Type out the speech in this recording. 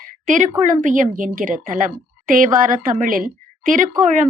திருக்கொழும்பியம் என்கிற தலம். தேவார தமிழில் திருக்கோழம்.